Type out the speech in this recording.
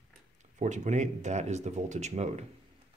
14.8, that is the voltage mode.